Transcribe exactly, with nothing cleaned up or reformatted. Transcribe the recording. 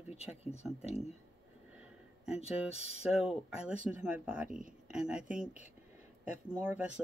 Be checking something. And just so I listen to my body, and I think if more of us